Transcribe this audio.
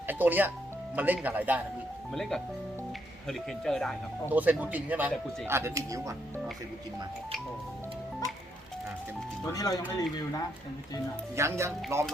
ไอตัวเนี้ยมันเล่นกับอะไรได้นะพี่ มันเล่นกับเฮอริเคนเจอร์ได้ครับ ตัวเซนบูจินใช่ไหม เซนบูจิน อ่ะเดี๋ยวดีดนิ้วก่อนเอาเซนบูจินมาเซนบูจิน ตัวนี้เรายังไม่รีวิวนะเซนบูจินอ่ะ ยังรอ